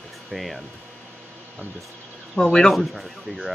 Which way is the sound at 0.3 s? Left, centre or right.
Centre.